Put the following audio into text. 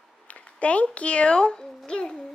Thank you.